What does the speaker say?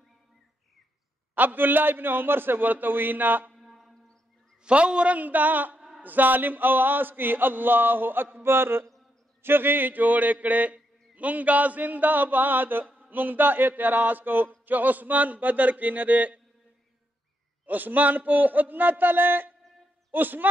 عبدالله ابن عمر سے ورته وینا، فوراً دا ظالم آواز کی الله اکبر، چغي جوړ کړي، مونږه زنده باد، مونږ دا اعتراض کو چې عثمان بدر کې نه دی، عثمان په احد نه تله، عثمان۔